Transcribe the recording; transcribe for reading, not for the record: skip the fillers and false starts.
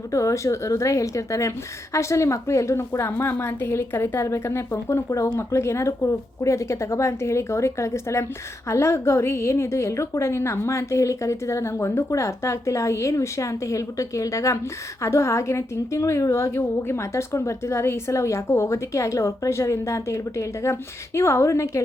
ಹೇಳ್ಬಿಟ್ಟು ರುದ್ರ ಹೇಳ್ತಿರ್ತಾನೆ. ಅಷ್ಟರಲ್ಲಿ ಮಕ್ಕಳು ಎಲ್ಲರೂ ಕೂಡ ಅಮ್ಮ ಅಮ್ಮ ಅಂತ ಹೇಳಿ ಕರಿತಾ ಇರ್ಬೇಕಂದ್ರೆ ಪಂಕುನು ಕೂಡ ಹೋಗಿ ಮಕ್ಳಿಗೆ ಏನಾದ್ರು ಕುಡಿಯೋದಕ್ಕೆ ತಗೋಬಾ ಅಂತ ಹೇಳಿ ಗೌರಿ ಕಳಗಿಸ್ತಾಳೆ. ಅಲ್ಲ ಗೌರಿ, ಏನಿದು, ಎಲ್ಲರೂ ಕೂಡ ನಿನ್ನ ಅಮ್ಮ ಅಂತ ಹೇಳಿ ಕರಿತಿದ್ದಾರೆ, ನಂಗೆ ಒಂದು ಕೂಡ ಅರ್ಥ ಆಗ್ತಿಲ್ಲ, ಏನು ವಿಷಯ ಅಂತ ಹೇಳ್ಬಿಟ್ಟು ಕೇಳಿದಾಗ, ಅದು ಹಾಗೇನೆ ತಿಂಗಳು ಇವಳು ಹೋಗಿ ಹೋಗಿ ಮಾತಾಡ್ಸ್ಕೊಂಡು ಬರ್ತಿದ್ದಾರೆ, ಈ ಸಲ ಯಾಕೋ ಹೋಗೋದಕ್ಕೆ ಆಗಿಲ್ಲ ವರ್ಕ್ ಪ್ರೆಷರಿಂದ ಅಂತ ಹೇಳ್ಬಿಟ್ಟು ಹೇಳಿದಾಗ, ನೀವು ಅವರನ್ನ ಕೇಳಿ.